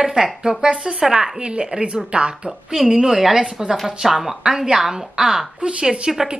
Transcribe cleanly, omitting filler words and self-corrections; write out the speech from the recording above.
Perfetto, questo sarà il risultato. Quindi noi adesso cosa facciamo? Andiamo a cucirci praticamente.